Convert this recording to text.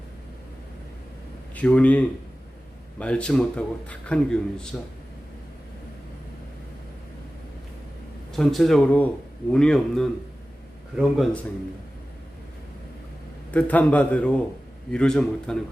기운이 맑지 못하고 탁한 기운이 있죠. 전체적으로 운이 없는 그런 관상입니다. 뜻한 바대로 이루지 못하는.